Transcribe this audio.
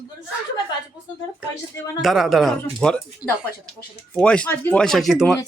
সবসময় বাজে প্রশ্ন ধরো, পয়সা দেওয়া না। দাঁড়া দাঁড়া, ঘর দাও পয়সা দাও, পয়সা দাও। পয়সা কি তোমার?